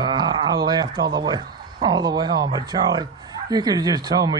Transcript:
I laughed all the way home. But Charlie, you could have just told me.